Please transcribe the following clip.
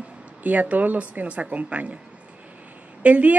Y a todos los que nos acompañan. El día